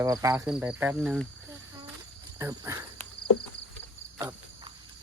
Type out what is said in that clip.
ป๊าป๊าขึ้นไปแป๊บนึง เอิบ เอิบ